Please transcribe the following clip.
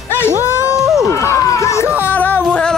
Uau! Caramba,